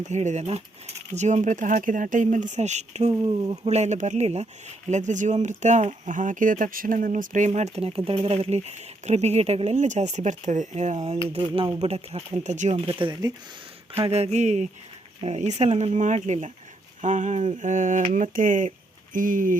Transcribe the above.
ಅಂತ ಹೇಳಿದೆಲ್ಲ, ಜೀವಾಮೃತ ಹಾಕಿದ ಆ ಟೈಮಲ್ಲಿ ಸಹ ಅಷ್ಟು ಹುಳ ಎಲ್ಲ ಬರಲಿಲ್ಲ. ಇಲ್ಲಾಂದರೆ ಜೀವಾಮೃತ ಹಾಕಿದ ತಕ್ಷಣ ನಾನು ಸ್ಪ್ರೇ ಮಾಡ್ತೇನೆ. ಯಾಕಂತ ಹೇಳಿದ್ರೆ ಅದರಲ್ಲಿ ಕ್ರಿಮಿಕೀಟಗಳೆಲ್ಲ ಜಾಸ್ತಿ ಬರ್ತದೆ, ಇದು ನಾವು ಬುಡಕ್ಕೆ ಹಾಕುವಂಥ ಜೀವಾಮೃತದಲ್ಲಿ. ಹಾಗಾಗಿ ಈ ಸಲ ನಾನು ಮಾಡಲಿಲ್ಲ. ಮತ್ತು ಈ.